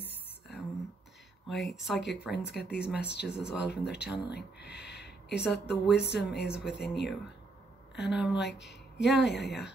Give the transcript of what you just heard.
My psychic friends get these messages as well from their channeling, is that the wisdom is within you. And I'm like, yeah.